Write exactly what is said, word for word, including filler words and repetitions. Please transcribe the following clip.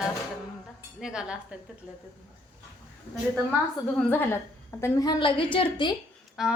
असतं म्हणलं निघाला असतं तिथल्या तिथं. तर इथं मासं धुवून झाल्यात. आता मी ह्यांना विचारते.